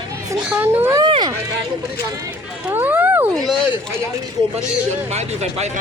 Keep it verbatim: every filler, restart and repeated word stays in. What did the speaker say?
คุณคอนัว ไปกลางลูกมานี่ก่อน โอ้ นี่เลยใครยังไม่มีกลุ่มมานี่เดี๋ยวไม้ดีใส่ไป.